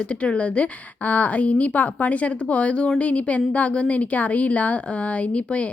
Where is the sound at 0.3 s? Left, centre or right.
Left.